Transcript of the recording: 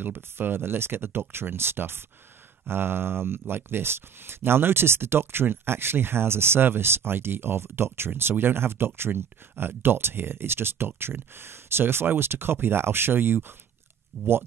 Little bit further. Let's get the Doctrine stuff like this. Now notice the Doctrine actually has a service ID of Doctrine. So we don't have Doctrine dot here, it's just Doctrine. So if I was to copy that, I'll show you what